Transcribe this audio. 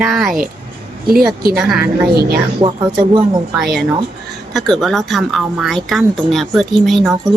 ได้ เรียกกินอาหารอะไรอย่างเงี้ยกลัวเขาจะร่วงลงไปอะเนาะถ้าเกิดว่าเราทำเอาไม้กั้นตรงเนี้ยเพื่อที่ไม่ให้น้องเขา